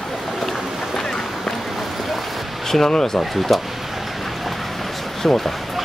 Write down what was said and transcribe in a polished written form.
信濃屋さん着いた。しもた。